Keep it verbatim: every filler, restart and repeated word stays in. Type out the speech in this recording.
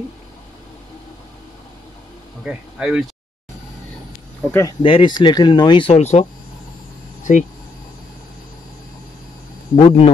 Okay, I will. Okay, there is little noise also. See, good noise.